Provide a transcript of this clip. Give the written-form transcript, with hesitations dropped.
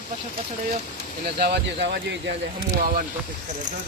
પાછળ પાછળ આવ્યો. એને જવા દો, જવા દો, જ્યાં જ્યાં હમું આવવાની કોશિશ કરે. જો.